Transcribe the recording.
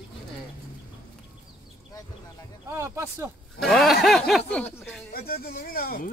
500.